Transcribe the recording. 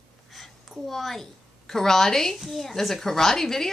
Karate. Karate? Yeah. There's a karate video?